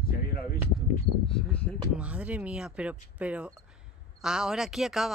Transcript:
Si alguien lo ha visto. Sí, sí. Madre mía, pero ahora aquí acaba.